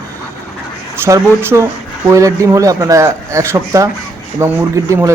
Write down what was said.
সর্বোচ্চ কোয়েলের ডিম হলে আপনারা 1 সপ্তাহ এবং মুরগির ডিম হলে।